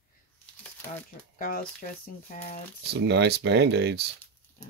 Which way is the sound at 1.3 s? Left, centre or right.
Left.